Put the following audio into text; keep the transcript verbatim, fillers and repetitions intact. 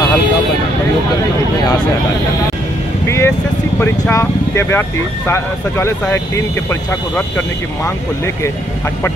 हल्का प्रयोग करके उनको यहाँ से हटा दिया। बीएसएससी परीक्षा के अभ्यर्थी सचिवालय सहायक तीन के परीक्षा को रद्द करने की मांग को लेकर आज।